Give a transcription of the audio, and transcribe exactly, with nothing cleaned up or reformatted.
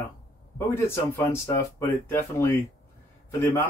But we did some fun stuff, but it definitely, for the amount